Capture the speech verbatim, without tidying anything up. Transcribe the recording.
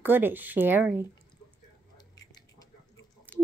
Good at sharing.